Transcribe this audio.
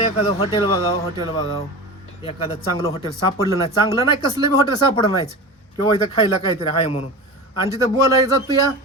एखादं हॉटेल बघावं, हॉटेल बघावं, एखादं चांगलं हॉटेल सापडलं नाही, चांगलं नाही कसलं बी हॉटेल सापडलं नाहीच किंवा इथं खायला काहीतरी आहे म्हणून. आणि जिथं बोलायला जातो या.